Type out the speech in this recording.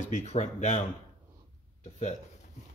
Be crimped down to fit.